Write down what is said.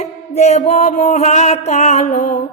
দেব মহাকাল।